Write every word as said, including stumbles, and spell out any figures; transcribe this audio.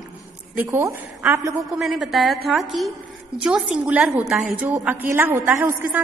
देखो, आप लोगों को मैंने बताया था कि जो सिंगुलर होता है, जो अकेला होता है, उसके साथ।